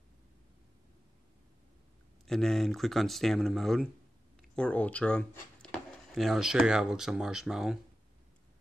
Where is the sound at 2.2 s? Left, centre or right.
Centre.